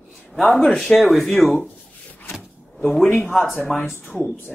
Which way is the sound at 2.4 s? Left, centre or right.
Centre.